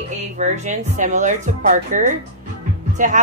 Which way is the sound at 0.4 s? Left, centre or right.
Right.